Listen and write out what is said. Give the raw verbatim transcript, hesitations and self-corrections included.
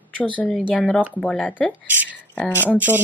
Cho'zilganroq bo'ladi. O'n to'rt.